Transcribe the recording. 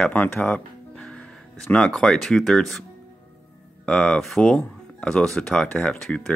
Cap on top. It's not quite 2/3 full. I was also taught to have 2/3.